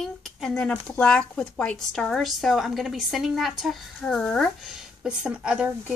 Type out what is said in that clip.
And then a black with white stars. So I'm going to be sending that to her with some other